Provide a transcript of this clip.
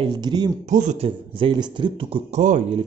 ال gram positive زي ال streptococci.